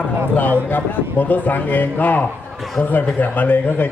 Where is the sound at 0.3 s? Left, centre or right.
Left.